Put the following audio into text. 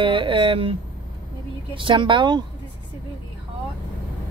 Maybe you can Sambal. This is really hot.